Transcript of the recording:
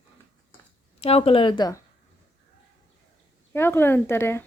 ಯಾವ ಕಲರ್ ಅದು? ಯಾವ ಕಲರ್ ಅಂತಾರೆ?